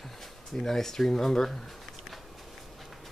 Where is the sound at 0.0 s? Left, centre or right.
Centre.